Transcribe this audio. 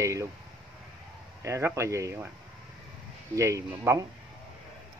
Luôn. Rất là gì các bạn, dày mà bóng.